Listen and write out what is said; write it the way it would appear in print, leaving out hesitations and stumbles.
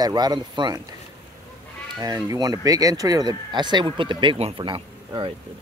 Right on the front. And you want a big entry or the? I say we put the big one for now. All right.